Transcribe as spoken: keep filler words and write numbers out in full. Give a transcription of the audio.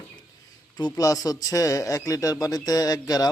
Two plus হচ্ছে এক litre পানিতে এক গ্রাম।